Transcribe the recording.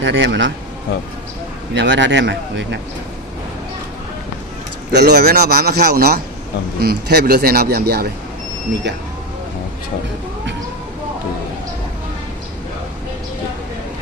ထပ်ထည့်မယ်နော်။ ဟုတ်။ ဒီနံပါတ်ထပ်ထည့်မယ်ဝေးနဲ့လွယ်လွယ်ပဲနော်ဘာမှခက်အောင်နော်။ ဟုတ်။ อืมထည့်ပြီးလို့စင်တော့ပြန်ပြပဲနိက 6 1။